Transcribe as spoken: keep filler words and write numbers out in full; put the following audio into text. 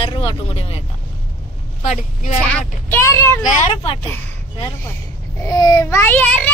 വേറൊരു പാട്ടും കൂടി കേൾക്കാം. പാട് ഇനി വേറെ പാട്ട്, വേറെ പാട്ട്, വേറെ പാട്ട്. വയറ.